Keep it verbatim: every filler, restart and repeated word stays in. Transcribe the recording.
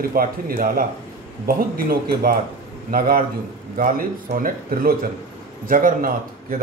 त्रिपाठी निराला, बहुत दिनों के बाद, नागार्जुन, गालिब, सोनेट, त्रिलोचन, जगन्नाथ, केदार।